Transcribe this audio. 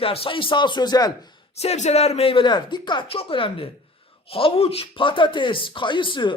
Sayısal, sözel, sebzeler, meyveler. Dikkat, çok önemli. Havuç, patates, kayısı,